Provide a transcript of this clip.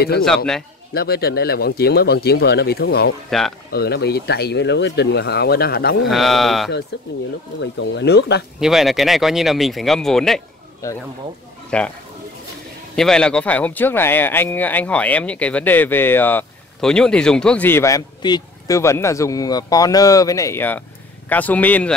Nó dập này. Nó với trình đây là vận chuyển, mới vận chuyển vừa nó bị thối ngộ. Dạ. Ừ, nó bị trầy với quá trình mà họ bên đó họ đóng bị sơ sức nhiều lúc nó bị còn nước đó. Như vậy là cái này coi như là mình phải ngâm vốn đấy. Rồi ngâm vốn. Dạ. Như vậy là có phải hôm trước là anh hỏi em những cái vấn đề về thối nhũn thì dùng thuốc gì và em tư vấn là dùng Poner với lại Kasumin rồi.